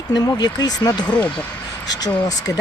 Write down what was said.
Немов якийсь надгробок, що скидає.